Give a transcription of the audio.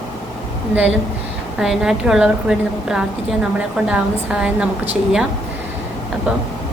എന്തായാലും വയനാട്ടിലുള്ളവർക്ക് വേണ്ടി നമുക്ക് പ്രാർത്ഥിക്കാം. നമ്മളെ കൊണ്ടാവുന്ന സഹായം നമുക്ക് ചെയ്യാം. അപ്പം.